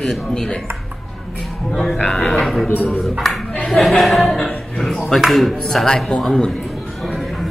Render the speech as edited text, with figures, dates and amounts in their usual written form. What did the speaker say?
คือนี่เลย ดูดูดูดู มันคือสาหร่ายพวงองุ่น